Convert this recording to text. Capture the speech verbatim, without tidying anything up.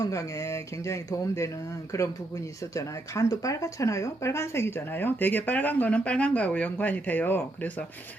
건강에 굉장히 도움되는 그런 부분이 있었잖아요. 간도 빨갛잖아요. 빨간색이잖아요. 되게 빨간 거는 빨간 거하고 연관이 돼요. 그래서.